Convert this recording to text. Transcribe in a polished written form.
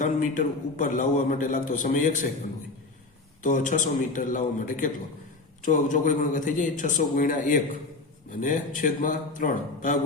3 metre ઉપર લાવવા માટે લાગતો સમય 1 સેકન્ડ હોય તો 600 મીટર લાવવા માટે કેટલો? ચોકડી ગુણાકાર થઈ જાય, 600 ગુણ્યા 1 અને છેદમાં 3 ભાગ.